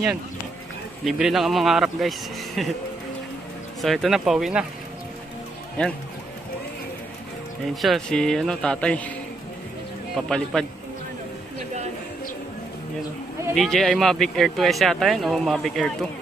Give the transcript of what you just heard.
Yan. Libre lang ang mga harap, guys. So ito na, pauwi na. Yan. Ayan siya, si ano, tatay. Papalipad. Yan, oh. DJI Mavic Air 2S yata yan o Mavic Air 2.